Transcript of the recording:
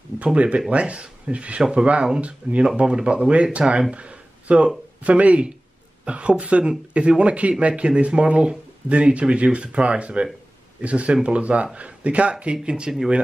Probably a bit less if you shop around and you're not bothered about the wait time. So for me, Hubsan, if they want to keep making this model, they need to reduce the price of it. It's as simple as that. They can't keep continuing.